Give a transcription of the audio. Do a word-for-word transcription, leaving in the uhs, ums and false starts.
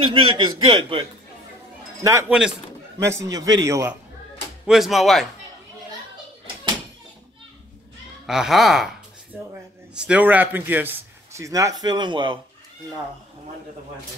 This music is good, but not when it's messing your video up. Where's my wife? Aha. Still wrapping. Still wrapping gifts. She's not feeling well. No, I'm under the weather.